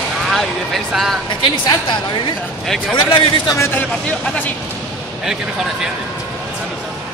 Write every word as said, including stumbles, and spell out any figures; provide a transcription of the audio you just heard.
Ay, defensa. Es que ni salta, ¿lo habéis visto? Seguro que lo habéis visto en el partido. Haz así. Es el que mejor defiende.